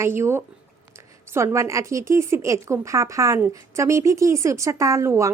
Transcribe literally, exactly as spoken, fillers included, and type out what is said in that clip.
อายุ ส่วนวันอาทิตย์ที่ สิบเอ็ด กุมภาพันธ์ จะมีพิธีสืบชะตาหลวง